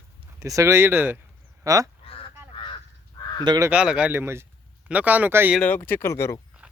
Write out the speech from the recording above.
ते सगळं इड. हा, दगड काला काढले म्हणजे नको आणू काय, इड नको चिखल करू.